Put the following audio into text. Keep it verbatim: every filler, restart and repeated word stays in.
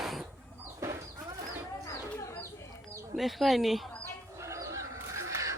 দেখরাইনি।